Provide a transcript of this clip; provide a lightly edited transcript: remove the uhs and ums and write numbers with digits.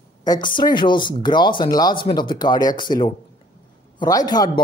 X-ray shows gross enlargement of the cardiac silhouette. Right heart